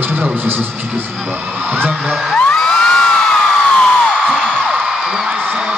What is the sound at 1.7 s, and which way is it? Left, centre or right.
Speech, right.